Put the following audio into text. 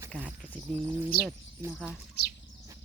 อากาศก็จะดีเลิศนะคะ